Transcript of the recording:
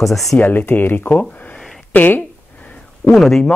Cosa sia l'eterico, e uno dei